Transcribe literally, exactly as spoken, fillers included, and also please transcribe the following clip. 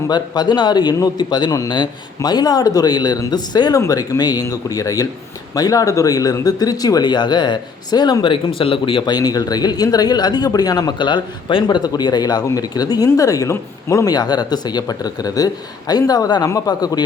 Number பதினாறு எண்ணூற்றி பதினொன்று மயிலாடுதுறையிலிருந்து சேலம் வரைக்குமே இயங்கக்கூடிய ரயில். மயிலாடுதுறையிலிருந்து திருச்சி வழியாக சேலம் வரைக்கும் செல்லக்கூடிய பயணிகள் ரயில். இந்த ரயில் அதிகப்படியான மக்களால் பயன்படுத்தக்கூடிய ரயிலாகவும் இருக்கிறது. இந்த ரயிலும் முழுமையாக ரத்து செய்யப்பட்டிருக்கிறது. ஐந்தாவதாக நம்ம பார்க்கக்கூடிய.